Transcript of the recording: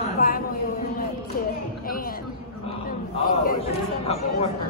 Finally, we went to Ann and gave her some.